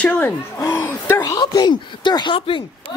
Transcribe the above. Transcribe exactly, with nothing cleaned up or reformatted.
Chilling. They're hopping! They're hopping!